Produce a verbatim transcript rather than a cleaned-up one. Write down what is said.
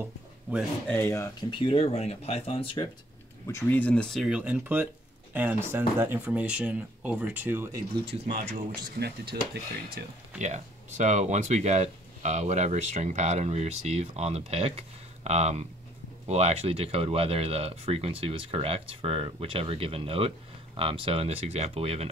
With a uh, computer running a Python script, which reads in the serial input and sends that information over to a Bluetooth module, which is connected to the P I C thirty-two. Yeah, so once we get uh, whatever string pattern we receive on the P I C, um, we'll actually decode whether the frequency was correct for whichever given note. Um, so in this example, we have an